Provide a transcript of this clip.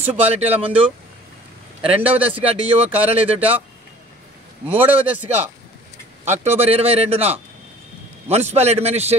మున్సిపాలిటీల ముందు, రెండవ దశగా డిఈఓ కార్యాలయం ఎదుట, మూడవ దశగా అక్టోబర్ 22న మున్సిపల్ అడ్మినిస్ట్రేషన్.